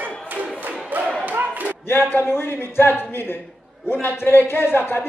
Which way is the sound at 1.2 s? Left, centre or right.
Right.